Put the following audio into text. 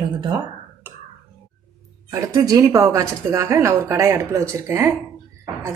வந்துட்டோம். அடுத்து ஜீனி பாவை காய்ச்சறதுக்காக நான் ஒரு கடாய் அடுப்பில் வச்சுருக்கேன்.